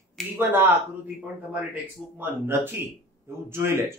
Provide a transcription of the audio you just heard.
Even આ આકૃતિ પણ તમારી ટેક્સ્ટબુકમાં નથી એવું જોઈ લેજો.